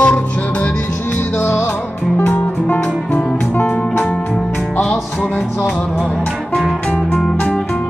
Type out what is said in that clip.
Dolce felicità a Solenzara.